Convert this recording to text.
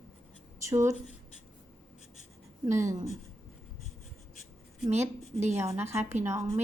ชุด 1 เม็ดเดียวนะคะพี่น้อง